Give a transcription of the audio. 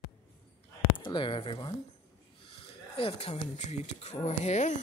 Hello everyone. We have Coventry Decor here.